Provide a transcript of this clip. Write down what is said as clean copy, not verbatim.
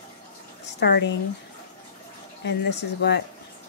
Starting, and this is what